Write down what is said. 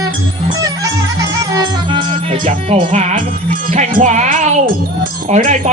ขยับเข้าหาครับแข้งขวาเอาต่อยได้ต่อย